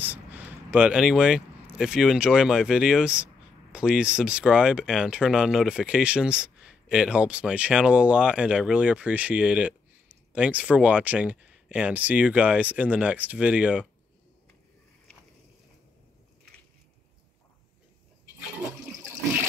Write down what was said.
But anyway, if you enjoy my videos, please subscribe and turn on notifications. It helps my channel a lot and I really appreciate it. Thanks for watching, and see you guys in the next video.